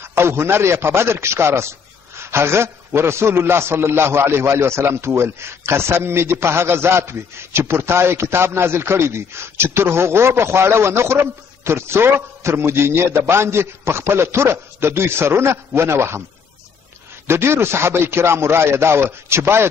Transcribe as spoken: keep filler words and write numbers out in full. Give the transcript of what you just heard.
او هنر یې په بدر کې ښکاره سو. هغه ورسول الله صلی الله علیه و آله وسلم ته وویل: قسم مې دې په هغه ذات وي چې پر تا یې کتاب نازل کړی دی چې تر هغو به خواړه ونه خورم تر څو تر مدینې د باندې په خپله توره د دوی سرونه ونه وهم. د ډېرو صحابه کرامو رایه دا وه چې باید.